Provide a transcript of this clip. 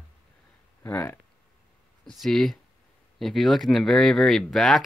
Alright. See, if you look in the very, very back